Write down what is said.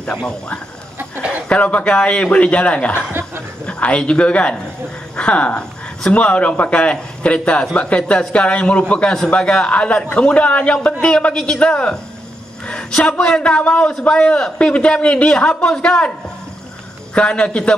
Tak mau. Kalau pakai air boleh jalan ke? Air juga kan? Ha. Semua orang pakai kereta sebab kereta sekarang ini merupakan sebagai alat kemudahan yang penting bagi kita. Siapa yang tak mahu supaya PPTM ini dihapuskan? Kerana kita